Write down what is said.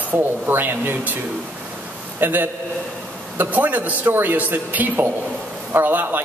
Full brand new tube. And that the point of the story is that people are a lot like